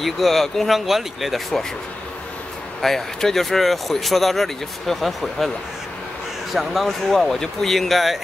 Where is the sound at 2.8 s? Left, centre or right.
Centre.